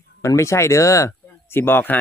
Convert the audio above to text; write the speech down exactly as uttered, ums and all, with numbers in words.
มันไม่ใช่เด้อสิบอกให้